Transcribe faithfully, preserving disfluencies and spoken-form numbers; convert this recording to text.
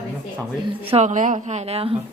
สองวิ ชองแล้วถ่ายแล้ว